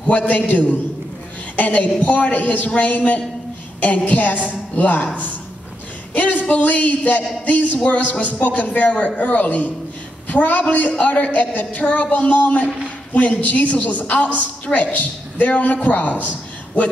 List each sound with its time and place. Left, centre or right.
0.3 s a woman's voice: left
6.1 s a sound: left
6.5 s a woman's voice: left